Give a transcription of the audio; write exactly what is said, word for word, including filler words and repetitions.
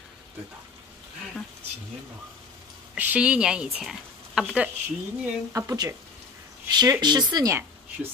对的，几年了？十一年以前啊，不对，十一年。啊，不止，十十四年。十。